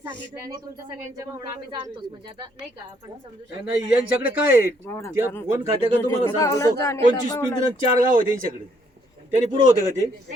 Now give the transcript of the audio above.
सांगितलं आणि तुमच्या सगळ्यांच्या भावना आम्ही जाणतोच, म्हणजे आता नाही का आपण समजू शकतो. नाही, यांच्याकडे काय आहे? त्या वन खात्याकडे तुम्हाला सांगतो, 25 पिंजरा, चार गाव आहे त्यांच्याकडे. त्यांनी पुरं होतं का ते?